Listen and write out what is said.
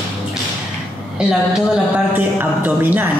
En toda la parte abdominal.